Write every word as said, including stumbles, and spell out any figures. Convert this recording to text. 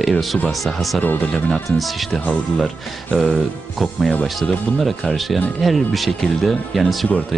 Eve su bastı, hasar oldu, laminatınız şişti, halılar e, kokmaya başladı. Bunlara karşı yani her bir şekilde yani sigorta.